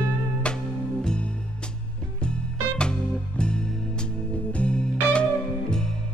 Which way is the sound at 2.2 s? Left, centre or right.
Left.